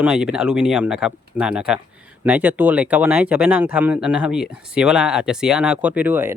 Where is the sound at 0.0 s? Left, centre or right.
Centre.